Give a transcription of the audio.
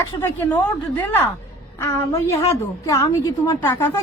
100 টাকা নোট দিলা লইয়া হাদো, কে আমি কি তোমার টাকা?